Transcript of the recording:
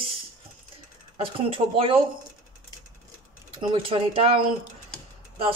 Has come to a boil and we turn it down. That's